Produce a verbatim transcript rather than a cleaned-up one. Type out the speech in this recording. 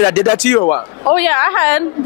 That did that to you or what? Oh yeah, I had.